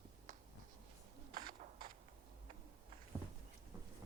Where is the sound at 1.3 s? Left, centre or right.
Right.